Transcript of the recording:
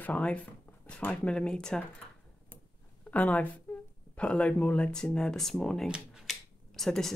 5mm, and I've put a load more leads in there this morning. So this